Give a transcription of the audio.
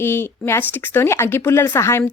ఈ మ్యాచ్ స్టిక్స్తోని అగ్గిపుల్లల సహాయం.